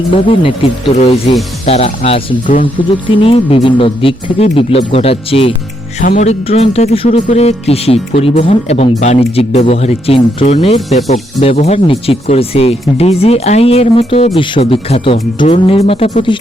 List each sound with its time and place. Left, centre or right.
0.1 s speech: centre